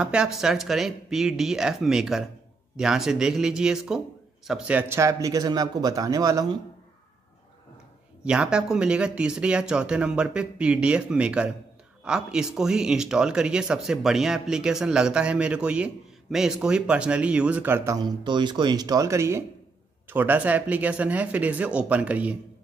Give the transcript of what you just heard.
यहाँ पे आप सर्च करें PDF maker, ध्यान से देख लीजिए इसको, सबसे अच्छा एप्लीकेशन मैं आपको बताने वाला हूँ। यहाँ पे आपको मिलेगा तीसरे या चौथे नंबर पे PDF maker, आप इसको ही इंस्टॉल करिए। सबसे बढ़िया एप्लीकेशन लगता है मेरे को ये, मैं इसको ही पर्सनली यूज़ करता हूँ। तो इसको इंस्टॉल करिए, छोटा सा एप्लीकेशन है, फिर इसे ओपन करिए।